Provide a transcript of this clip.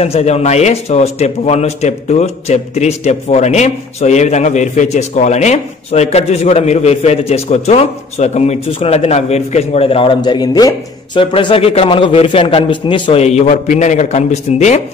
అయితే ఉన్నాయి. So step 1, step 2, step 3, step 4 అని. సో ఏ విధంగా వెరిఫై చేసుకోవాలని. సో ఇక్కడ చూసి కూడా మీరు వెరిఫై అయితే చేసుకోవచ్చు. సో ఇక్కడ మీరు చూసుకున్నట్లయితే నాకు వెరిఫికేషన్ కూడా అయితే రావడం జరిగింది. సో ఇప్పుడేసరికి ఇక్కడ మనకు వెరిఫై అని కనిపిస్తుంది. So your pin అని ఇక్కడ కనిపిస్తుంది.